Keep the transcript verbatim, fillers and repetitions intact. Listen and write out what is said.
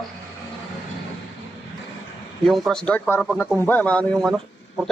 Yung crash guard para pag natumba, eh, maano yung ano,